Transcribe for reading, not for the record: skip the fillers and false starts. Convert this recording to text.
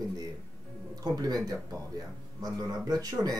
Quindi complimenti a Povia, mando un abbraccione.